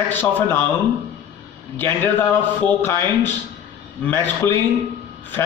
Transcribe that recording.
Sex of a noun. Genders are of four kinds: masculine,